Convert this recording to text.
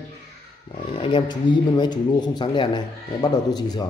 Đấy, anh em chú ý bên máy chủ lô không sáng đèn này. Đấy, bắt đầu tôi chỉnh sửa.